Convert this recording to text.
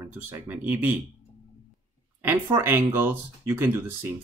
To segment EB. And for angles, you can do the same.